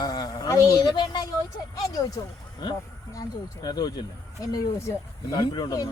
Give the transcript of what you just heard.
അത് ഏത് പെണ്ണാ ചോദിച്ച? ഞാൻ ചോദിച്ചു, ഞാൻ ചോദിച്ചു. നേരത്തെ ചോദിച്ചില്ലേ? എന്നെ ചോദിച്ചു. താല്പര്യമുണ്ടെന്ന്.